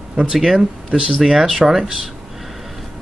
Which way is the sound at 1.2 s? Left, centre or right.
Centre.